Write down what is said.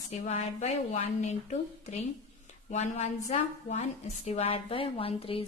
Divide by 1 into 3. 1 1 za 1 is divided by 1 3.